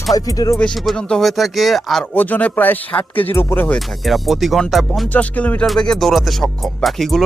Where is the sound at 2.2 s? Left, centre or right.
Left.